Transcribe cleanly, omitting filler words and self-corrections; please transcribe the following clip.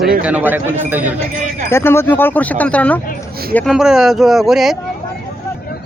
9112292704. त्याच नंबर तुम्ही कॉल करू शकता मित्रांनो. एक नंबर जो गोरे आहेत.